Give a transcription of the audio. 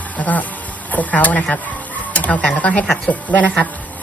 แล้วก็คลุกเคล้านะครับให้เข้ากันแล้วก็ให้ผักสุกด้วยนะครับ